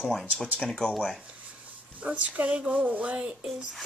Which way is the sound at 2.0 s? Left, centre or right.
Right.